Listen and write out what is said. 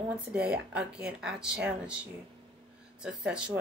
On today, again, I challenge you to set your